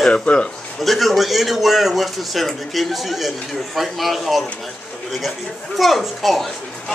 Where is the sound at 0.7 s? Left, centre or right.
Centre.